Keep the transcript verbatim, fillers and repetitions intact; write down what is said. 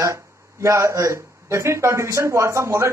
या definite contribution towards a molar.